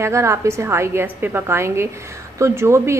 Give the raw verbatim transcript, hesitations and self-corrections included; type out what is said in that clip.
अगर आप इसे हाई गैस पे पकाएंगे तो जो भी